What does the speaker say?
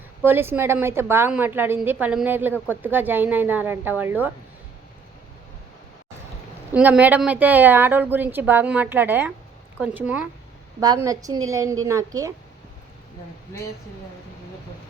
Police madam అయితే బాగా మాట్లాడింది. పలమనేరులుగా కొత్తగా జాయిన్ అయినారంట వాళ్ళు. ఇంకా మేడం అయితే ఆడవాళ్ళ గురించి బాగా మాట్లాడే, కొంచెము బాగా నచ్చింది లేండి నాకు. ప్లేస్.